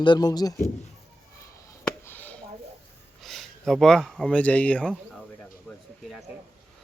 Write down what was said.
અંદર મૂકજે. પપ્પા, અમે જઈએ હો. આવો બેટા, ભગવાન સુખી રાખે.